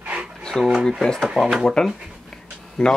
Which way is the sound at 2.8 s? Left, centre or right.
Centre.